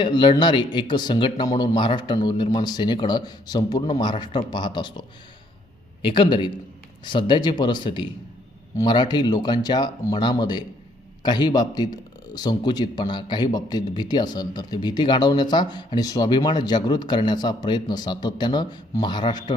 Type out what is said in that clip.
लढणारी एक संघटना म्हणून महाराष्ट्र नवनिर्माण सेनेकडं संपूर्ण महाराष्ट्र पाहत असतो. एकंदरीत सध्याची परिस्थिती मराठी लोकांच्या मनामध्ये काही बाबतीत संकुचितपणा, काही बाबतीत भीती असेल तर ते भीती घालवण्याचा आणि स्वाभिमान जागृत करण्याचा प्रयत्न सातत्यानं महाराष्ट्र.